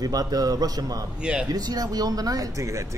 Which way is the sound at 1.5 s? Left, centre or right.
Right.